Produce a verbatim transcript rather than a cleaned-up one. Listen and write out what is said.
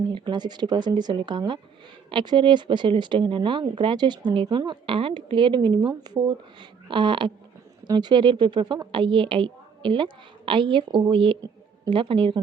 பண்ணியிருக்கலாம் sixty percentage சொல்லியிருக்காங்க. ஆக்சுவேரியல் specialist என்னென்னா கிராஜுவேட் பண்ணியிருக்கணும் and cleared minimum four actuarial paper from I A I இல்லை ஐஎஃப்ஓஏ இல்லை பண்ணியிருக்கணும்.